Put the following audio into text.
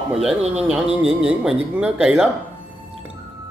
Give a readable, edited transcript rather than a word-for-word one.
Mà vẽ nhỏ nhỏ nhuyễn nhuyễn nhuyễn mà nó kỳ lắm.